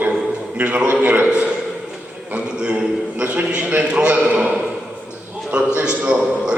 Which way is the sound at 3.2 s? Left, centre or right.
Right.